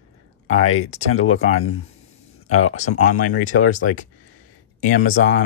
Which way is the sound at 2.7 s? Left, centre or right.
Centre.